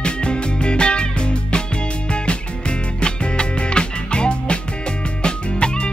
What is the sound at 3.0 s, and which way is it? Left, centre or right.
Music, left.